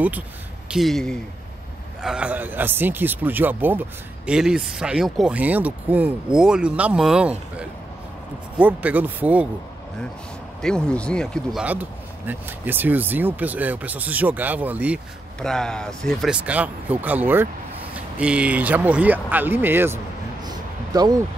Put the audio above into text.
Que assim que explodiu a bomba, eles saíam correndo com o olho na mão, velho. O corpo pegando fogo, né? Tem um riozinho aqui do lado, né? Esse riozinho, o pessoal se jogavam ali para se refrescar, porque o calor, e já morria ali mesmo, né? Então,